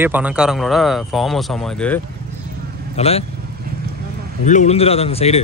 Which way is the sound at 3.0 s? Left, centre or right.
Centre.